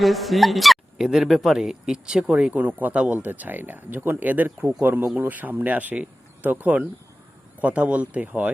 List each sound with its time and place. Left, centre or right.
0.0 s speech: centre
2.5 s speech: right